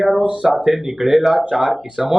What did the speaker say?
હથિયારો સાથે નીકળેલા ચાર ઇસમો.